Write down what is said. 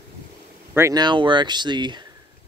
Right now we're actually